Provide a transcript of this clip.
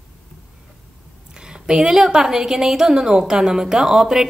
അപ്പോൾ ഇതിൽ പറഞ്ഞിരിക്കുന്ന ഇതൊന്ന് നോക്കാം നമുക്ക്. ഓപ്പറേറ്റിംഗ്.